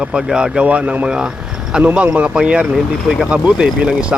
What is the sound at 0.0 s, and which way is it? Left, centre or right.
Speech, centre.